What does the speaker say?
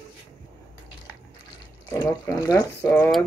Colocando a soda.